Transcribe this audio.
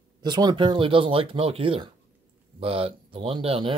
This one apparently doesn't like the milk either, but the one down there